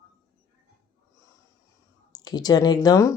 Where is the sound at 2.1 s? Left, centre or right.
Centre.